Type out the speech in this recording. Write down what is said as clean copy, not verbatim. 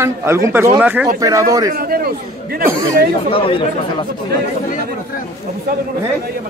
¿Algún personaje? Los operadores.